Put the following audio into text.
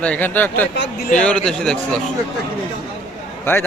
এখানটা একটা পিওর দেশি দেখছি দর্শক। ভাই।